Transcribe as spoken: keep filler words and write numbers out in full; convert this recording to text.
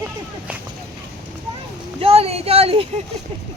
Jolly, jolly.